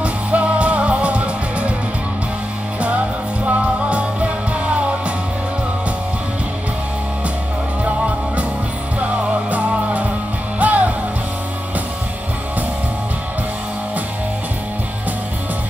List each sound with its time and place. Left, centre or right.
0.0 s music: right
3.4 s music: right
10.6 s music: right